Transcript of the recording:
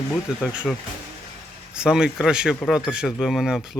Бути, так що самий кращий оператор зараз буде мене обслуговувати.